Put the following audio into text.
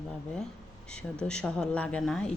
ভাবে শুধু শহর লাগে না।